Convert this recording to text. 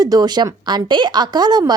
దోషం అంటే అకాల.